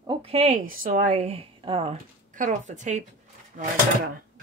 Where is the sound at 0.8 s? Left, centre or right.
Right.